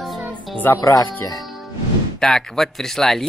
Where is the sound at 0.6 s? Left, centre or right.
Left.